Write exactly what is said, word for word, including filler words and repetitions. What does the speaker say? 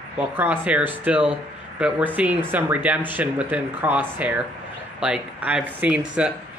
Well, Crosshair's still, but we're seeing some redemption within Crosshair. Like, I've seen some.